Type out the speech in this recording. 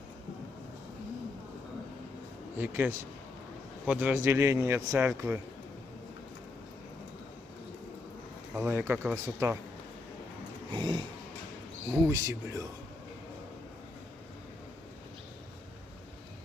Якесь подразделення церкви. Але яка красота. Гусі, бля.